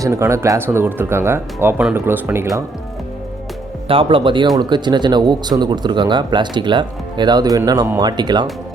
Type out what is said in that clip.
Class வந்து கொடுத்துருக்காங்க. Open and close பண்ணிக்கலாம். டாப்பில் பார்த்தீங்கன்னா உங்களுக்கு சின்ன சின்ன ஹூக்ஸ் வந்து கொடுத்துருக்காங்க பிளாஸ்டிக்கில். ஏதாவது வேணும்னா நம்ம மாட்டிக்கலாம்.